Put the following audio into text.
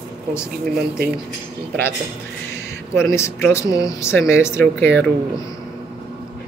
Consegui me manter em prata. Agora, nesse próximo semestre, eu quero.